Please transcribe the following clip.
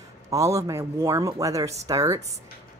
All of my warm weather starts.